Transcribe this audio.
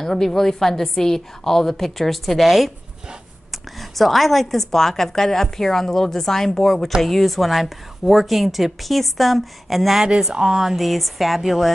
It'll be really fun to see all the pictures today. So I like this block. I've got it up here on the little design board, which I use when I'm working to piece them, and that is on these fabulous